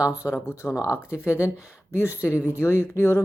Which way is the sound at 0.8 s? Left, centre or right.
Right.